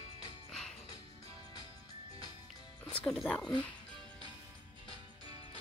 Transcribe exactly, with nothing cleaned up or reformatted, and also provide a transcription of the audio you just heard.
Let's go to that one.